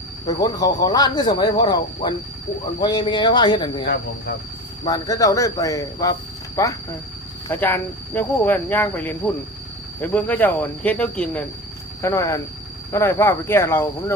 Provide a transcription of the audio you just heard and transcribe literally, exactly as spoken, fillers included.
ไปค้นเขาเขาล้านที่สมัยพ่อเฒ่าอันอันพ่อใหญ่ไม่ไงแล้วว่าเฮ็ดนั่นแหม ครับผมครับ บ้านเขาเจ้าได้ไปว่าปะอาจารย์แม่ครู่เพิ่นย่างไปเรียนพุ่น ไปเบิ่งเขาเจ้าอั่นเฮ็ดแนวกินนั่นเขาน้อยอันเขาน้อยพาไปแก้เราผม